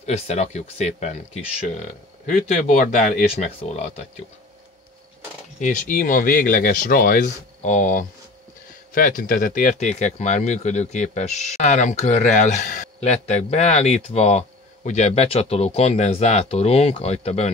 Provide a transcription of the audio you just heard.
Összerakjuk szépen kis hűtőbordán, és megszólaltatjuk. És ím a végleges rajz, a feltüntetett értékek már működőképes áramkörrel lettek beállítva, ugye becsatoló kondenzátorunk, itt a